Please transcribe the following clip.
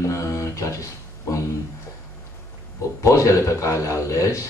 În pozele pe care le-a ales.